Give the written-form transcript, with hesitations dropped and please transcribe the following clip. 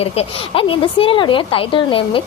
இருக்கு. அண்ட் இந்த சீரியலுடைய டைட்டில் நேமே